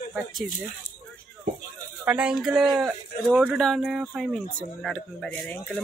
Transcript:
ಪಚ್ಚಿಸ್ ಪಂಡ ಎಂಕಲ್ road ಡಾನ 5 minutes ಉಂಡು ನಡತೊಂದು ಬರ್ಯರೆ. ಎಂಕಲ್.